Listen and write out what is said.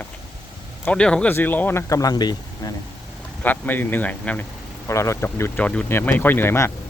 เขาเดียวขับเคลื่อนสี่ล้อนะกำลังดีนะเนี่ย คลัตช์ไม่เหนื่อยนะเนี่ยพอเราจอดหยุดจอดหยุดเนี่ยไม่ค่อยเหนื่อยมาก